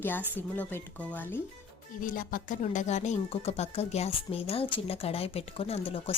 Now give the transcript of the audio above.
Gas సిమ్లో పెట్టుకోవాలి. ఇది ఇలా పక్కన ఉండగానే ఇంకొక పక్క గ్యాస్ మీద చిన్న కడాయి పెట్టుకొని అందులో ఒక